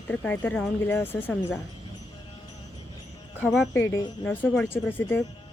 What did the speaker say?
तर काय तर राहून गेलं असं समजा. खवा पेढे नरसोबावाडीचे प्रसिद्ध.